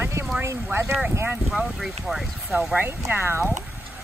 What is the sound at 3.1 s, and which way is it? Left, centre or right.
Speech, right.